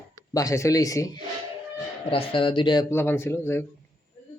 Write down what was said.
বাসায় চলে এসেছি। রাস্তাটা দুইটা পোলাপান ছিল, যাই হোক।